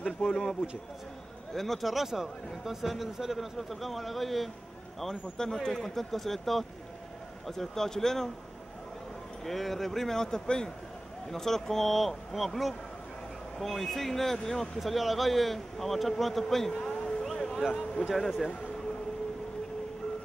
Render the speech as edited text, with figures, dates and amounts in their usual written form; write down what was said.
Del pueblo mapuche. Es nuestra raza, entonces es necesario que nosotros salgamos a la calle a manifestar nuestro descontento hacia el Estado chileno, que reprime a nuestras peñas. Y nosotros como club, como insignes, tenemos que salir a la calle a marchar por nuestras peñas. Ya, muchas gracias.